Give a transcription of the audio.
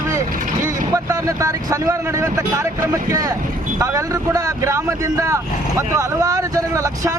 ಈ 26ನೇ ತಾರೀಕು ಶನಿವಾರ ನಡೆಯುವಂಥ ಕಾರ್ಯಕ್ರಮಕ್ಕೆ ತಾವೆಲ್ಲರೂ ಕೂಡ ಗ್ರಾಮದಿಂದ ಮತ್ತು ಹಲವಾರು ಜನಗಳ ಲಕ್ಷಾಂತರ.